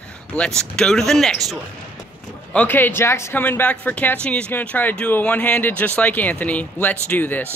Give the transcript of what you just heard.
Let's go to the next one. Okay, Jack's coming back for catching. He's gonna try to do a one-handed just like Anthony. Let's do this.